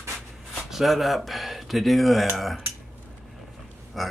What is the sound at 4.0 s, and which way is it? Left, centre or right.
Speech, centre.